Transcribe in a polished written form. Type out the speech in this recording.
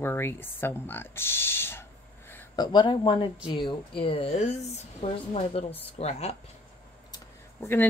Worry so much. But what I want to do is, where's my little scrap? We're going to